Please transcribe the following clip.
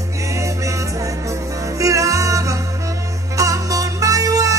Love, I'm on my way.